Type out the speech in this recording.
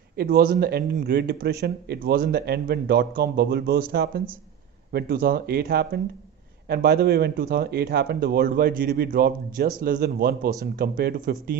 It wasn't the end in Great Depression. It wasn't the end when dot-com bubble burst happens, when 2008 happened. And by the way, when 2008 happened, the worldwide GDP dropped just less than 1% compared to 15.